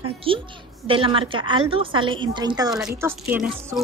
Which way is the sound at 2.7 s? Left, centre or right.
Centre.